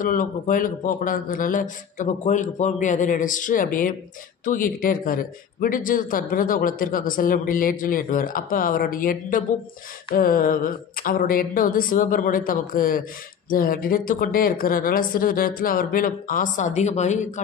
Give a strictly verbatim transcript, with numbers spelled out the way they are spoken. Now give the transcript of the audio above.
உள்ளவங்க கோயிலுக்கு போகக்கூடாதுங்கிறதுனால நம்ம கோயிலுக்கு போக முடியாதுன்னு நினச்சிட்டு அப்படியே தூங்கிக்கிட்டே இருக்கார். விடிஞ்சது தன் பிறந்த குலத்திற்கு அங்கே செல்ல முடியலேன்னு சொல்லி எண்ணுவார். அப்போ அவரோட எண்ணமும் அவரோட எண்ணம் வந்து சிவபெருமானை தமக்கு நினைத்து கொண்டே இருக்கிறதுனால சிறிது நேரத்தில் அவர் மேலே ஆசை அதிகமாகி.